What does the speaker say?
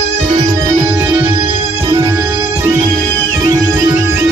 (no speech)